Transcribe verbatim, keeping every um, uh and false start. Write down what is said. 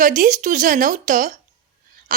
कधीच तुझं नव्हतं.